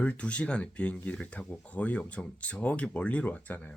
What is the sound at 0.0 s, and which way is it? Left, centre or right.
Speech, centre.